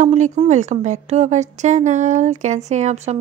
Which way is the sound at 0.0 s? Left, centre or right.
Right.